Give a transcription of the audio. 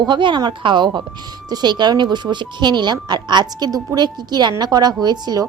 হবে আর আমার খাওয়াও হবে। তো সেই কারণে বসে বসে খেয়ে নিলাম। আর আজকে দুপুরে কী কী রান্না করা হয়েছিল।